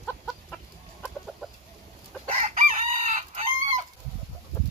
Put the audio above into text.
(no speech)